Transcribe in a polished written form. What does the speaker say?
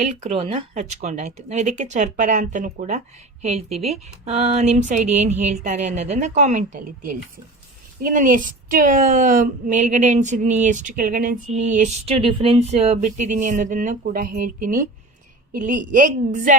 ವೆಲ್ಕ್ರೋನ ಹಚ್ಕೊಂಡಾಯಿತು. ನಾವು ಇದಕ್ಕೆ ಚರ್ಪರ ಅಂತಲೂ ಕೂಡ ಹೇಳ್ತೀವಿ. ನಿಮ್ಮ ಸೈಡ್ ಏನು ಹೇಳ್ತಾರೆ ಅನ್ನೋದನ್ನು ಕಾಮೆಂಟಲ್ಲಿ ತಿಳಿಸಿ. ಈಗ ನಾನು ಎಷ್ಟು ಮೇಲ್ಗಡೆ ಎಣ್ಸಿದ್ದೀನಿ, ಎಷ್ಟು ಕೆಳಗಡೆ ಎಣ್ಸಿದ್ದೀನಿ, ಎಷ್ಟು ಡಿಫ್ರೆನ್ಸ್ ಬಿಟ್ಟಿದ್ದೀನಿ ಅನ್ನೋದನ್ನು ಕೂಡ ಹೇಳ್ತೀನಿ. ಇಲ್ಲಿ ಎಕ್ಸಾಕ್ಟ್.